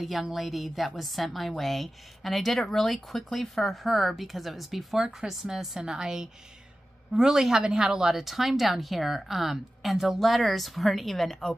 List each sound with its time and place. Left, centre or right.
0.0 s a woman's voice: centre